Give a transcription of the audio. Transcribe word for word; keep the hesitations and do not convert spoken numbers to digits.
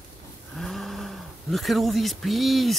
Look at all these bees.